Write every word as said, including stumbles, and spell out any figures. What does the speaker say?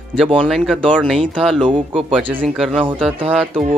जब ऑनलाइन का दौर नहीं था, लोगों को परचेजिंग करना होता था तो वो।